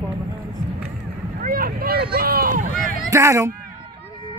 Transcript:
Got him.